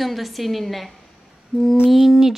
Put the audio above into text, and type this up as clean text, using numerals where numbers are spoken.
Da seninle. Minicik.